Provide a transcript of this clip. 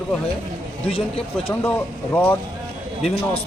হয়ে দুইজনকে প্রচণ্ড রড, বিভিন্ন।